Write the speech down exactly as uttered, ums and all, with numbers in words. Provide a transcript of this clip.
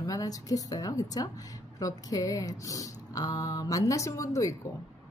얼마나 좋겠어요. 그쵸? 그렇게 어, 만나신 분도 있고.